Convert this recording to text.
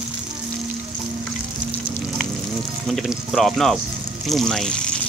มันจะเป็นกรอบนอกนุ่มใน